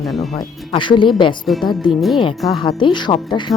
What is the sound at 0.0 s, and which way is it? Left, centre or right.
Speech, centre.